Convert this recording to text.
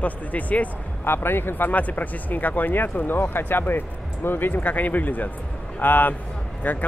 То, что здесь есть, а про них информации практически никакой нету, но хотя бы мы увидим, как они выглядят.